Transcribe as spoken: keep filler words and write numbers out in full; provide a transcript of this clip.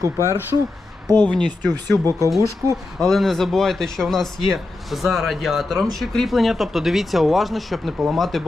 Першу, повністю всю боковушку, але не забувайте, що в нас є за радіатором ще кріплення, тобто дивіться уважно, щоб не поламати.